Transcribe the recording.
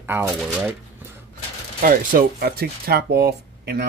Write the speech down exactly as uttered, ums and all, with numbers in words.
Hour, right? All right, so I take the top off and I